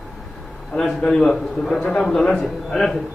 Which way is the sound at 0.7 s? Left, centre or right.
Centre.